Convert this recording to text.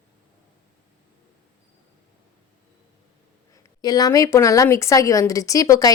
எல்லாமே இப்போ நல்லா மிக்ஸ் ஆகி வந்துடுச்சு. இப்போ